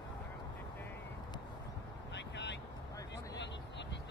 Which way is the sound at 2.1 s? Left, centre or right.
Left.